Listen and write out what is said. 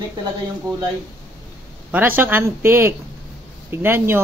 Unique talaga yung kulay. Para siyang antique. Tignan nyo.